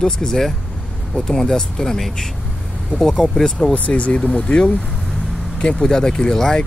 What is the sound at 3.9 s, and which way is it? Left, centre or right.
Speech, left.